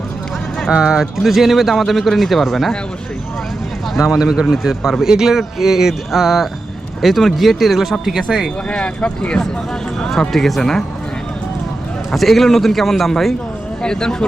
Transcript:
কিন্তু যে নেবে দামাদামি করে নিতে পারবে না? হ্যাঁ, অবশ্যই। দামাদামি করে নিতে পারবে। এগুলোর এই তোমার গিয়ার টিয়ার এগুলো সব ঠিক আছে? হ্যাঁ, সব ঠিক আছে। সব ঠিক আছে না? আচ্ছা, এগুলো নতুন কেমন দাম ভাই? এর দাম।